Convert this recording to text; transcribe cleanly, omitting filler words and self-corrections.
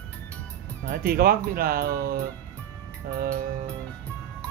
Đấy, thì các bác bị là.